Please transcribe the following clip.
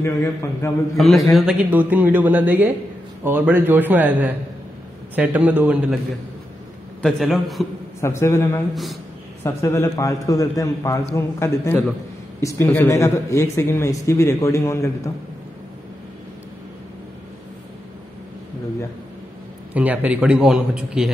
हो गया पंखा। हमने सोचा था कि 2-3 वीडियो बना देंगे और बड़े जोश में आए थे, सेटअप में 2 घंटे लग गए। तो चलो सबसे पहले पार्थ को करते हैं, पार्थ को मौका देते हैं। चलो स्पिन करने का। तो 1 सेकंड में इसकी भी रिकॉर्डिंग ऑन कर देता हूँ, रुक जा। यहाँ पे रिकॉर्डिंग ऑन हो चुकी है।